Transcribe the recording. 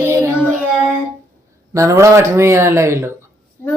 New Year. నన్ను కూడా పట్టిన వీళ్ళు.